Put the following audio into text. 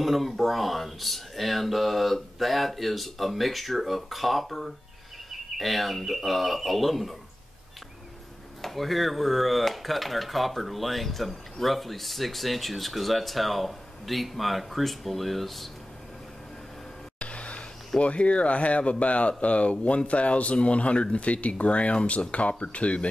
Aluminum bronze, and that is a mixture of copper and aluminum. Well, here we're cutting our copper to length of roughly 6 inches because that's how deep my crucible is. Well, here I have about 1,150 grams of copper tubing.